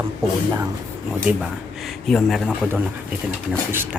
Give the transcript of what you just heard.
10 lang. O, diba? Yun, meron ako doon, nakakita na ako ng fish.